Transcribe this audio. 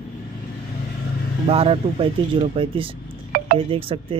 12 to 35035 ये देख सकते।